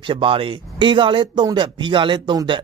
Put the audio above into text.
ဖြစ်ပါတယ်။ A ကလည်း3တက် B ကလည်း3တက်။